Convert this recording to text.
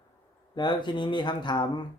แล้วทีนี้มีคำถาม